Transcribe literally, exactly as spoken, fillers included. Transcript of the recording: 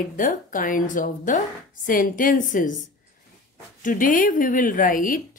The kinds of the sentences. Today we will write.